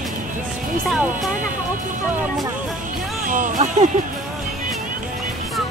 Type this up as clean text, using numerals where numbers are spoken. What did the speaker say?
Yung isa, oh. Pa, naka-off yung camera mo. Oh.